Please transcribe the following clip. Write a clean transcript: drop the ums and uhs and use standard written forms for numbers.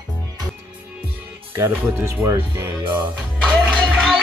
Gotta put this work in, y'all.